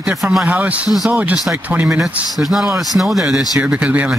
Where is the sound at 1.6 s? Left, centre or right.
Right.